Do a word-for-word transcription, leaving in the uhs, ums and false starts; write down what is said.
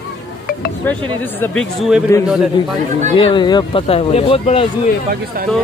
Especially this is a big zoo, everyone know that. ये ये पता है। ये बहुत बड़ा ज़ू है पाकिस्तान। तो।